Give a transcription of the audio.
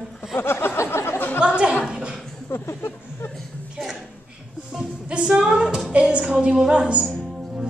We'd love to have you. Okay. This song is called You Will Rise.